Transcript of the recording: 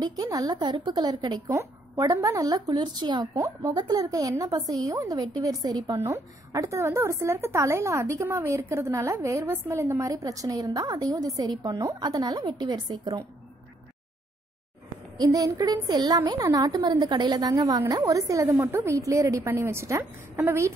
முடிக்கு நல்ல கருப்பு கலர் கிடைக்கும், உடம்ப நல்லா குளிர்ச்சியாக்கும், முகத்தில் இருக்க எண்ணெய் பசையையும் இந்த வெட்டிவேர் சரி பண்ணும். அடுத்தது வந்து ஒரு சிலருக்கு தலையில் அதிகமாக வேர்க்கிறதுனால வேர்வை ஸ்மெல் இந்த மாதிரி பிரச்சனை இருந்தால் அதையும் இது சரி பண்ணும். அதனால் வெட்டிவேர் சேர்க்கிறோம். இந்த இன்க்ரீடியன்ஸ் எல்லாமே நான் நாட்டு மருந்து கடையில் தாங்க வாங்கினேன். ஒரு சிலது மட்டும் வீட்டிலேயே ரெடி பண்ணி வச்சுட்டேன். நம்ம வீட்டில்.